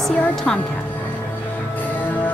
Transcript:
CR Tomcat.